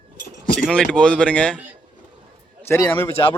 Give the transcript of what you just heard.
Signal light போகுது பாருங்க. சரி, நம்ம இப்போ சாப்பிட.